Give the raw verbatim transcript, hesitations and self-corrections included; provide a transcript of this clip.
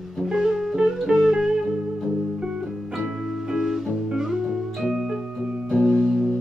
(no speech)